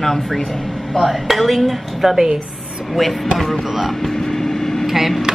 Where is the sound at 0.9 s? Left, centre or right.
Centre.